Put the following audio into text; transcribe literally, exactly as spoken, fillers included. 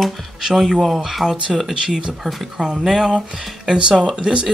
Showing you all how to achieve the perfect chrome nail. And so this is